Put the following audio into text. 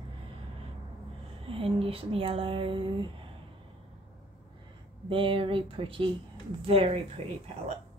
And some yellow. Very pretty, very pretty palette.